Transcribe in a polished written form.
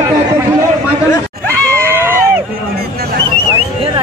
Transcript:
అధ్యక్షులు.